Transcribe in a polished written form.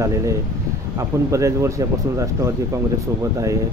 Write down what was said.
झालेले आहे. आपण बऱ्याच वर्षापासून राष्ट्रवादी काँग्रेससोबत आहे.